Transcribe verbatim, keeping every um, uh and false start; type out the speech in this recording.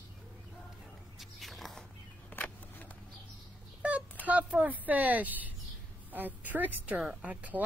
The puffer fish, a trickster, a